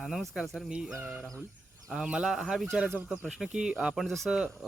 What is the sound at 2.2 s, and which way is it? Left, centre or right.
Speech, centre.